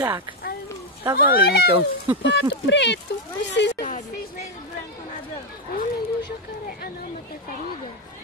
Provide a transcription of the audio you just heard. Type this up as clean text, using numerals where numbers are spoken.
Jaca. Tá valendo, então. Pato preto. Cisne branco nadando. Olha ali o jacaré. Ah, não, uma tartaruga.